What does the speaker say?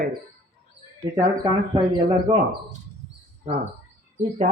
ಈ ಚಾರ್ಟ್ ಕಾಣಿಸ್ತಾ ಇದೆ ಎಲ್ಲರಿಗೂ? ಹಾಂ, ಈ ಚಾರ್ಟ್.